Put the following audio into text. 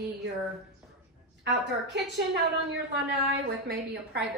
Your outdoor kitchen out on your lanai with maybe a private